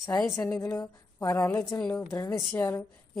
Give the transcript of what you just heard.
సాయి సన్నిధిలో వారి ఆలోచనలు, దృఢ నిశ్చయాలు.